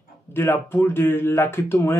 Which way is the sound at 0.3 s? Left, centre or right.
Left.